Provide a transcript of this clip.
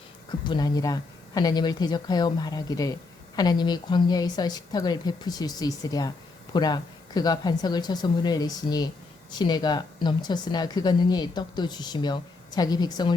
그뿐 아니라 하나님을 대적하여 말하기를 하나님이 광야에서 식탁을 베푸실 수 있으랴. 보라, 그가 반석을 쳐서 문을 내시니 시내가 넘쳤으나 그가 능히 떡도 주시며 자기 백성을